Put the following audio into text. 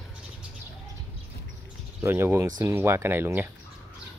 Rồi nhà vườn xin qua cái này luôn nha.